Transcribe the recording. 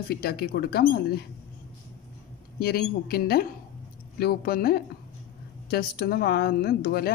ഫിറ്റാക്കി കൊടുക്കാം. അതിന് earring ഹുക്കിന്റെ ലൂപ്പൊന്ന് just ഒന്ന് വാന്ന് ഇതുപോലെ.